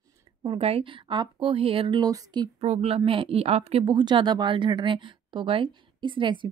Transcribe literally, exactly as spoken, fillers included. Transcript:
और गाइस आपको hair loss की प्रॉब्लम है, आपके बहुत ज़्यादा बाल झड़ रहे हैं, तो गाइस इस रेसिपी।